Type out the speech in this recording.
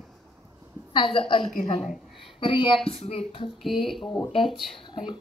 As a alkyl halide reacts with KOH.